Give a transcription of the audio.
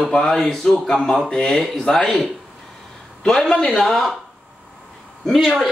Topa Jesu kammalte i za hi. Tua ahih manin ah mi hoih